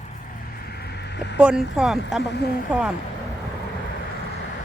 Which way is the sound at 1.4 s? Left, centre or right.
Centre.